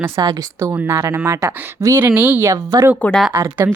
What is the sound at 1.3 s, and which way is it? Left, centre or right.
Speech, right.